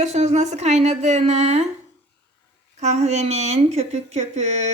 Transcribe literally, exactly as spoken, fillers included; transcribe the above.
Görüyorsunuz nasıl kaynadığını. Kahvemin köpük köpük.